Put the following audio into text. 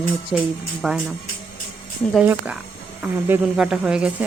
হচ্ছে এই বায়না। যাই হোক, বেগুন কাটা হয়ে গেছে।